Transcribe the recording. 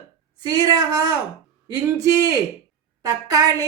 சீரகம், இஞ்சி, தக்காளி.